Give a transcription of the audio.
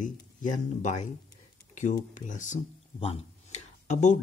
N by q plus 1. About.